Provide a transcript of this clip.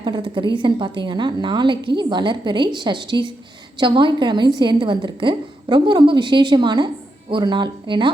பண்ணுறதுக்கு ரீசன் பார்த்தீங்கன்னா, நாளைக்கு வளர்பிறை சஷ்டி செவ்வாய்க்கிழமையும் சேர்ந்து வந்திருக்கு. ரொம்ப ரொம்ப விசேஷமான ஒரு நாள். ஏன்னா